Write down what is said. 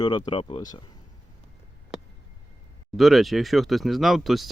Вчора трапилося. До речі, якщо хтось не знав, то